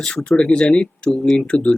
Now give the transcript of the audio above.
সূত্রটা কি জানি? 2 ইন্টু।